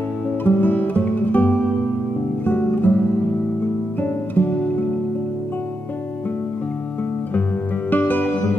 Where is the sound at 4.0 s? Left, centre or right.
Left.